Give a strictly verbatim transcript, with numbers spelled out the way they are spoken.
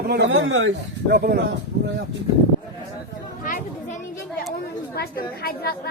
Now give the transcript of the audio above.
Tamam mı? Yapılan. Parkı düzenleyecek ve onun başka bir kaydıraklar.